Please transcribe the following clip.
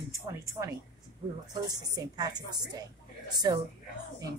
In 2020, we were closed for St. Patrick's Day. So in